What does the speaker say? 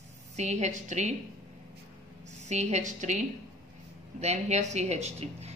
CH3, CH3, then here CH3.